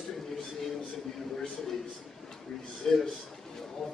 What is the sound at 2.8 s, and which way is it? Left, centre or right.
Speech, left.